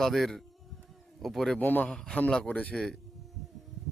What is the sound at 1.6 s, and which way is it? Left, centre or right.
Speech, left.